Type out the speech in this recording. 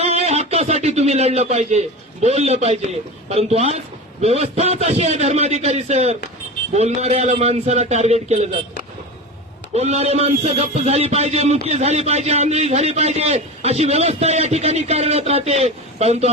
हक्कासाठी तुम्ही लढलं पाहिजे, बोललं पाहिजे. परंतु आज व्यवस्थाच अशी आहे धर्माधिकारी सर, बोलणाऱ्याला माणसाला टार्गेट केलं जातं. बोलणारे माणसं गप्प झाली पाहिजे, मुकी झाली पाहिजे, आंधळी झाली पाहिजे, अशी व्यवस्था या ठिकाणी कार्यरत राहते. परंतु.